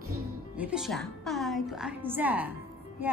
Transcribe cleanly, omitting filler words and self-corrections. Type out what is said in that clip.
Itu siapa? Itu Ahza. Ya.